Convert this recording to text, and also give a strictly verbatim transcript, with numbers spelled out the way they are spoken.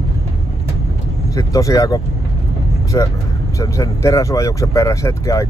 Sitten tosiaan kun se, sen, sen teräsuojuksen perässä hetken aikaa.